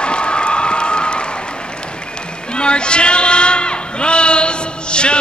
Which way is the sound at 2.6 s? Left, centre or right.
Left.